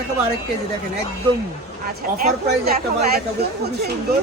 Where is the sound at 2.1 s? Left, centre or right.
Right.